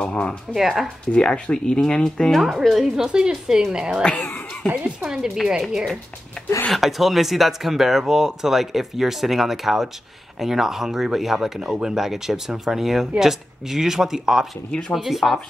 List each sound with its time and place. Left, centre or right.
0.0 s speech: centre
0.6 s speech: centre
0.8 s speech: centre
2.3 s speech: centre
4.0 s speech: left
5.0 s speech: centre
14.7 s speech: centre
15.0 s speech: centre